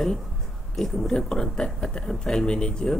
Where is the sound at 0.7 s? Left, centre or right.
Centre.